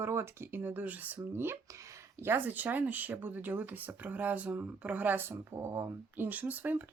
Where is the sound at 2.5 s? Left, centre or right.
Right.